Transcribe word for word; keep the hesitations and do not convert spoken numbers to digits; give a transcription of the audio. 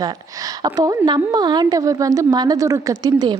அப்போ நம்ம ஆண்டவர் வந்து மனதுருக்கத்தின் தேவன்.